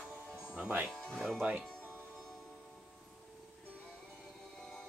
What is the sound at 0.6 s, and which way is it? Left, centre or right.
Speech, right.